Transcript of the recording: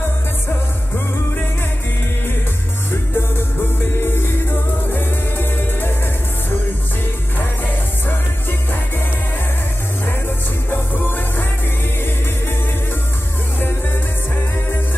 떠나서 불행하기 술 떠놓고 매기도 해. 솔직하게 솔직하게 내 놓친 거 후회하기 나만의 사랑.